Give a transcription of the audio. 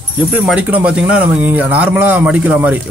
எப்படி மடிக்கணும் பார்த்தீங்கன்னா, நம்ம இங்கே நார்மலாக மடிக்கிற மாதிரி.